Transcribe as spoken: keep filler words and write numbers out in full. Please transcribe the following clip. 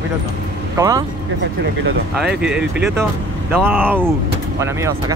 Piloto. ¿Cómo? ¿Qué fachero piloto? A ver, el piloto. ¡No! Bueno, amigos, acá.